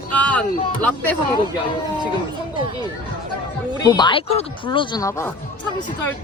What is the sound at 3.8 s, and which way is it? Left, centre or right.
Speech, centre.